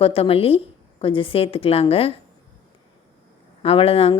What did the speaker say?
கொத்தமல்லி கொஞ்சம் சேர்த்துக்கலாங்க. அவ்வளோதாங்க.